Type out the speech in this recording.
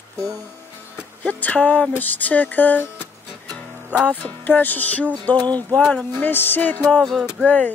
Your time is ticking. Life is precious, you don't wanna miss it, no regret.